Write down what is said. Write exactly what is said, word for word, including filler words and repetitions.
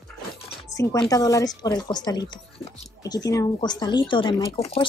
cincuenta dólares por el costalito. Aquí tienen un costalito de Michael Kors.